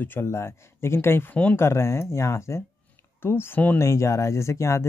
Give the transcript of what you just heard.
चल रहा है, लेकिन कहीं फ़ोन कर रहे हैं यहाँ से तो फ़ोन नहीं जा रहा है। जैसे कि यहाँ।